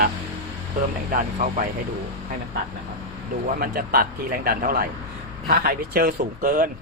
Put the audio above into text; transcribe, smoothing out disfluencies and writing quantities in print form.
เพิ่มแรงดันเข้าไปให้ดูให้มันตัดนะครับ ดูว่ามันจะตัดที่แรงดันเท่าไหร่ ถ้า high pressure สูงเกิน